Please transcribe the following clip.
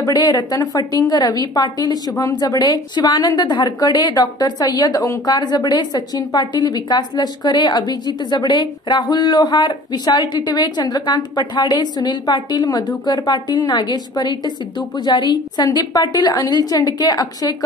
Jabde, Ratan Phating, Ravi Patil, Shubham Jabde, Shivanand धारकडे, doctor Syed Onkar Jabde, Sachin Patil, Vikas Lashkar-e, Abhijit Jabde, Rahul Lohar, Vishal Titwe, Chandrakant Pathade, Sunil Patil, Madhukar Patil, Nagesh Parit, Sidhu Pujari, Sandeep Patil, Anil Chendke, Akshay.